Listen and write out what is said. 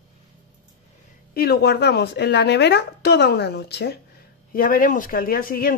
Y lo guardamos en la nevera toda una noche. Ya veremos que al día siguiente